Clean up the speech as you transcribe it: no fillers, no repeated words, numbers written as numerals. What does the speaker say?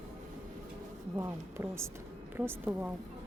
Вау, просто, просто вау.